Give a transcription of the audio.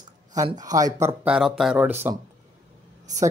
and hyperparathyroidism.